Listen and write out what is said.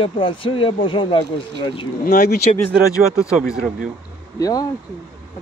Nie pracuje, bo żona go zdradziła. No jakby ciebie zdradziła, to co byś zrobił? Ja?